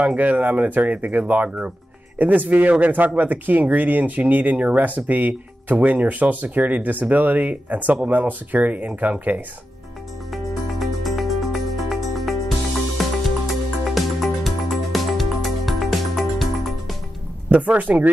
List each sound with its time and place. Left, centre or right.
0.0 s speech: right
10.3 s music: centre
17.5 s speech: right